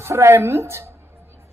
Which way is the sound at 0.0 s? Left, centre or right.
Right.